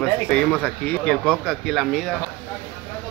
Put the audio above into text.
Seguimos aquí, aquí el Coca, aquí la amiga.